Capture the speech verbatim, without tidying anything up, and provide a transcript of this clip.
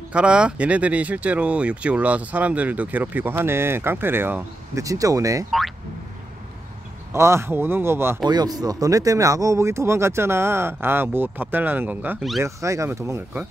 가라. 얘네들이 실제로 육지 올라와서 사람들도 괴롭히고 하는 깡패래요. 근데 진짜 오네. 아, 오는 거 봐. 어이없어. 너네 때문에 악어거북이 도망갔잖아. 아, 뭐 밥 달라는 건가? 근데 내가 가까이 가면 도망갈걸?